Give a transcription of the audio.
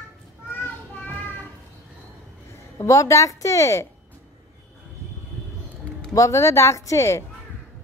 Bob ডাকছে, Bob দাদা ডাকছে।